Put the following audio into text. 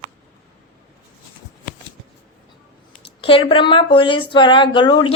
Khedbrahma police દ્વારા ગલોડિયા.